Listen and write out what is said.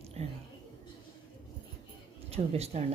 చూపిస్తాను.